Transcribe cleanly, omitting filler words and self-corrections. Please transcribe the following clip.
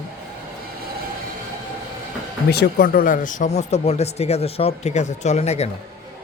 মিশুক কন্ট্রোলারের সমস্ত ভোল্টেজ ঠিক আছে, সব ঠিক আছে, চলে না কেন?